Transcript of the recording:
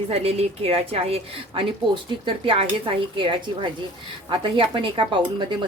झालेली केळाची आहे आणि पौष्टिक तर ती आहेच आहे केळाची भाजी. आता ही आपण एका बाउलमध्ये.